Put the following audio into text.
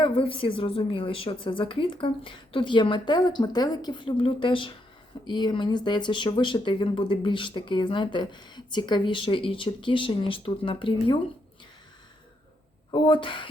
Ви всі зрозуміли, що це за квітка. Тут є метелик, метеликів люблю теж. І мені здається, що вишитий він буде більш такий, знаєте, цікавіший і чіткіший, ніж тут на прев'ю. От.